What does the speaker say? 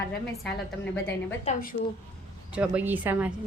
રમે છે. હાલો, તમને બધાને બતાવશું. જો, બગીચામાં છે.